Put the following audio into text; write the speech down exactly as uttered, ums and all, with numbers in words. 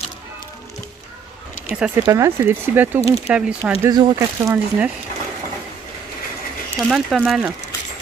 Et ça c'est pas mal, c'est des petits bateaux gonflables, ils sont à deux euros quatre-vingt-dix-neuf. Pas mal, pas mal.